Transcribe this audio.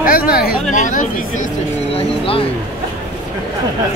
That's not his mom, that's his sister. She's like, he's lying.